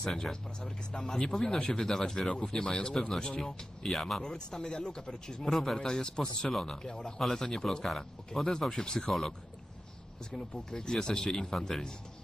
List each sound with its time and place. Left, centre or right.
0.2 s speech: centre
4.5 s speech: centre
10.3 s speech: centre